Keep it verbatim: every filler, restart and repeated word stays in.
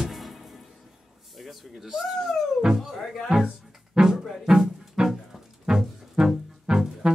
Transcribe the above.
I guess we could just. All right, guys, we're ready.